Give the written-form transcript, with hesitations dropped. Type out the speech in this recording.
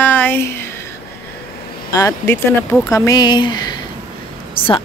At dito na po kami sa